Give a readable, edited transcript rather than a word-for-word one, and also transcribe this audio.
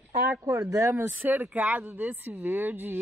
Acordamos cercado desse verde.